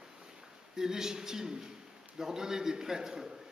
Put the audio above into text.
Et légitime d'ordonner des prêtres.